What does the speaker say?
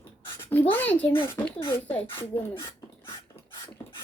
이번엔 재미없을 수도 있어요, 지금은.